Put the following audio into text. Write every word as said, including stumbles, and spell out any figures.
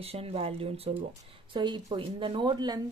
வேல்யூன்னு சொல்லுவோம். ஸோ இப்போ இந்த நோட்லேருந்து.